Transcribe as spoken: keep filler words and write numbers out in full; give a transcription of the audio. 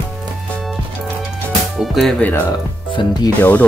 Ok, vậy là phần thi đấu đầu.